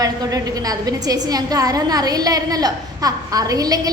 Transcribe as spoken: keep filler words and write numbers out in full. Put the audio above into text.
വഴക്കോട്ടിരിക്കുന്നത്. അത് പിന്നെ ചേച്ചി ഞങ്ങൾക്ക് ആരാന്ന് അറിയില്ലായിരുന്നല്ലോ. ആ അറിയില്ലെങ്കിൽ.